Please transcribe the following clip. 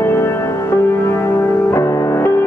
(no speech)